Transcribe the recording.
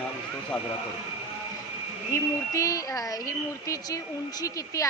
हा उत्सव साजरा करतो. ही मूर्तीची उंची किती?